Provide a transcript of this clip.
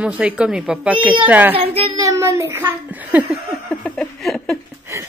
Vamos ahí con mi papá que está... Antes de manejar.